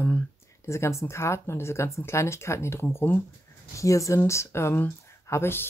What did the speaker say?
Diese ganzen Karten und diese ganzen Kleinigkeiten, die drumherum hier sind, habe ich